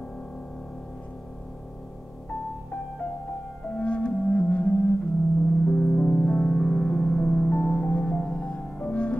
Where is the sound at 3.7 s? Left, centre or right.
Centre.